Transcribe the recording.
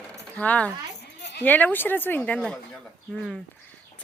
हा, यायला उशीरच होईल त्यांना.